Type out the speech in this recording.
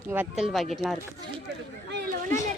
வத்தல் பாக்கெட்லாம் இருக்குது.